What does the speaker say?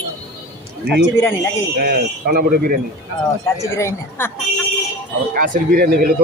কাচ্চি বিরিয়ানি নাকি? হ্যাঁ, সোনাপুরে বিরিয়ানি। ও, কাচ্চি বিরিয়ানি না। আবার কাছের বিরিয়ানি গেলে তো।